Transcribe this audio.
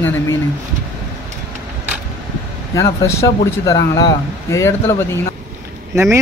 அந்த மீன் ஏன்னா ஃப்ரெஷ்ஷாக பிடிச்சி தராங்களா. நிறைய இடத்துல பார்த்தீங்கன்னா இந்த மீன்.